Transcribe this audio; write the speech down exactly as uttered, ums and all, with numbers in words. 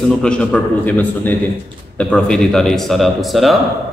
Nuk është në përputhje me sunetin e Profetit alayhi salatu selam.